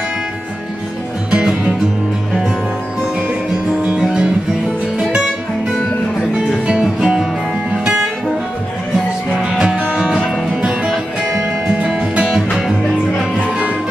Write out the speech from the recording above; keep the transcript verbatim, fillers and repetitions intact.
(no speech)